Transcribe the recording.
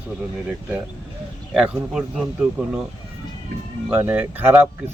আচরণের একটা এখন পর্যন্ত কোনো মানে খারাপ কিছু।